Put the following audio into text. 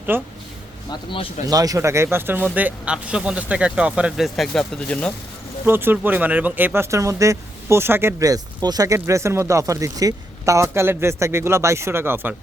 মাত্র 900 টাকা। 900 টাকা। এই পাঁচটার মধ্যে 850 টাকা একটা অফারের ড্রেস থাকবে আপনাদের জন্য প্রচুর পরিমাণের। এবং এই পাঁচটার মধ্যে পোশাকের ড্রেসের মধ্যে অফার দিচ্ছি, তাওয়াক্কালের ড্রেস থাকবে, এগুলো 2200 টাকা অফার।